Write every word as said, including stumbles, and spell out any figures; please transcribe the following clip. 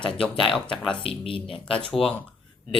จะยกย้ายออกจากราศีมีนเนี่ยก็ช่วง